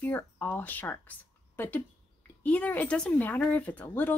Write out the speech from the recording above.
Fear all sharks. But either it doesn't matter if it's a little